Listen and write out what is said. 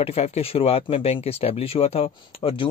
के शुरुआत में बैंक एस्टेब्लिश हुआ था और जून।